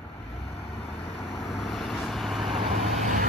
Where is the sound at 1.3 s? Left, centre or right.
Centre.